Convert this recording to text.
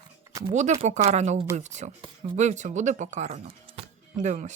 Буде покарано вбивцю. Вбивцю буде покарано. Дивимось.